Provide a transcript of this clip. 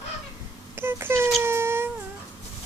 เก้าเคิง